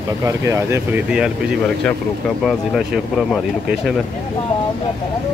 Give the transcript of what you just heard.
करके आ जाए Faridi LPG workshop, Farrukhabad, ज़िला शेखपुरा हमारी लोकेशन है।